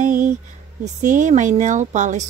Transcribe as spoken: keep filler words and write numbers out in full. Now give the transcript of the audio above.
You see my nail polish.